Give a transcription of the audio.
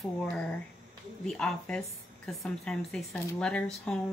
For the office, because sometimes they send letters home.